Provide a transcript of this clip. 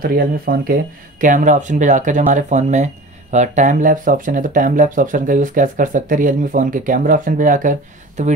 तो Realme phone के camera option पे जाकर जो हमारे फ़ोन में time lapse option है, तो time lapse option का यूज़ कैसे कर सकते हैं Realme phone के कैमरा ऑप्शन पे जाकर। तो।